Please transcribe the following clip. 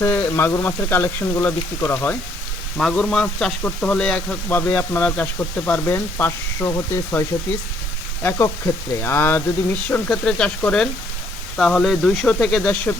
মাগুর মাছের কালেকশনগুলো বিক্রি করা হয়। মাগুর মাছ চাষ করতে হলে এককভাবে আপনারা চাষ করতে পারবেন 500 হতে 600 পিস একক ক্ষেত্রে। আর যদি মিশ্রণ ক্ষেত্রে চাষ করেন তাহলে 200 থেকে 150।